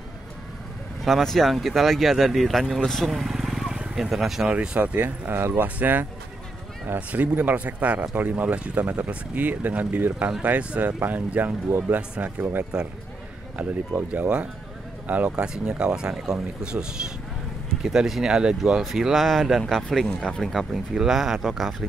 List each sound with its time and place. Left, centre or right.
1.0 s speech: centre
4.5 s speech: right
11.0 s speech: right
15.4 s speech: centre
18.8 s speech: centre
20.7 s speech: centre